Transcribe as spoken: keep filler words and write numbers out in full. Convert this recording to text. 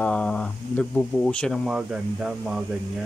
Uh, nagbubuo siya ng mga Gundam, mga ganyan.